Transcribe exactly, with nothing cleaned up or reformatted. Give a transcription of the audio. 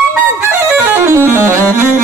(no speech)